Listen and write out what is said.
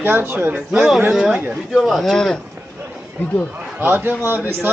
Gel şöyle. Gel yanıma gel. Video var. Çekin. Video. Adem abi.